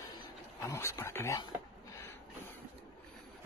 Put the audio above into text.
Vamos, para que vean.